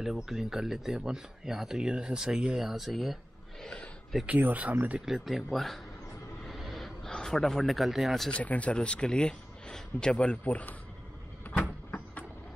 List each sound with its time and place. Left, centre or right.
0.0 s speech: centre
3.6 s speech: centre
4.4 s speech: right
5.0 s speech: centre
6.4 s music: centre
7.1 s speech: centre
8.3 s speech: left